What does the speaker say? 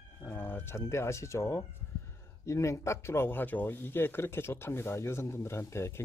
잔대 아시죠? 일명 딱주라고 하죠. 이게 그렇게 좋답니다. 여성분들한테.